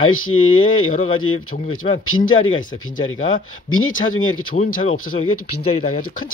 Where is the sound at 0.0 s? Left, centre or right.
Left.